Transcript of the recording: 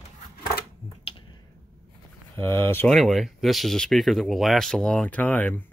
So anyway, this is a speaker that will last a long time.